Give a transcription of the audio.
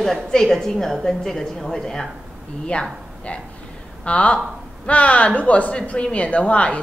这个金额跟这个金额会怎样？一样，对。好，那如果是 premium 的话，也。